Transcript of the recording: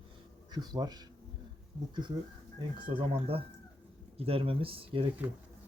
Küf var. Bu küfü en kısa zamanda gidermemiz gerekiyor.